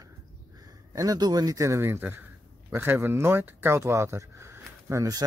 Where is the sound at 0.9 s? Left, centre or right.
Right.